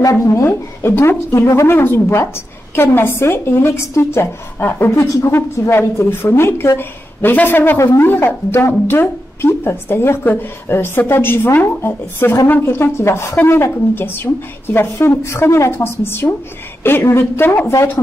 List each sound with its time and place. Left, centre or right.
0.0 s speech: left
5.0 s a woman's voice: left
5.3 s a woman's voice: left